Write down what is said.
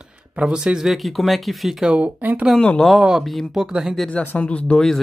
Para vocês verem aqui como é que fica entrando no lobby, um pouco da renderização dos dois.